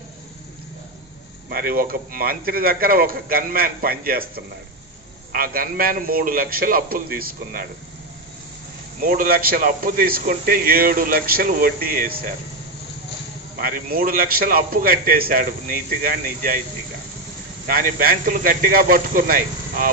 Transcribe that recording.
మరి ఒక మంత్రి దగ్గర ఒక గన్మ్యాన్ పనిచేస్తున్నాడు. ఆ గన్మ్యాన్ 3 లక్షలు అప్పులు తీసుకున్నాడు. 3 లక్షలు అప్పు తీసుకుంటే 7 లక్షలు వడ్డీ వేశారు. మరి 3 లక్షలు అప్పు కట్టేశాడు నీతిగా నిజాయితీగా. కానీ బ్యాంకులు గట్టిగా పట్టుకున్నాయి. ఆ